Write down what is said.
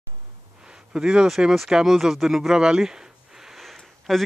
So these are the famous camels of the Nubra Valley. As you